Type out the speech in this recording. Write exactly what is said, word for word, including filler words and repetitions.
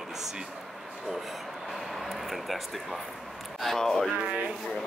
The sea. Oh, fantastic lah. How are you?